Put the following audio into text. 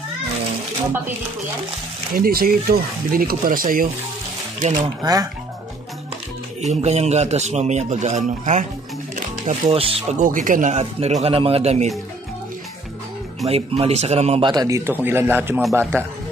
Papili ko yan? Hindi, sa'yo ito. Binili ko para sa'yo. Yan o, ha? Yung kanyang gatas mamaya pag ano, ha? Tapos, pag okay ka na at meron ka na mga damit, malisa ka ng mga bata dito kung ilan lahat yung mga bata.